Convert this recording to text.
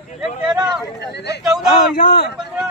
1 13, 1 14, 1 15।